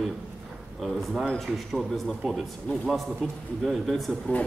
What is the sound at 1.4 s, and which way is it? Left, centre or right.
A man's voice, centre.